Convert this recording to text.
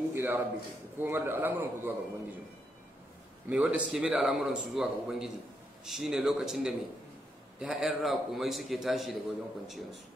Ila rabbikum, ku komar da al'amuran ku zuwa ga Ubangiji. Mai wanda suke mai da al'amuran su zuwa ga Ubangiji shine lokacin da mai 'ya'yan raƙumai suke tashi daga wajen kwanciyarsu.